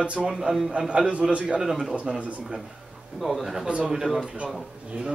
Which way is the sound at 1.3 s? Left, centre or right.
Right.